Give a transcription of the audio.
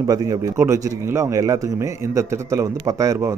பார்த்தீங்க அப்படின்னு அக்கௌண்ட் வச்சிருக்கீங்களோ அவங்க எல்லாத்துக்குமே இந்த திட்டத்தில் வந்து 10,000 ரூபாய்.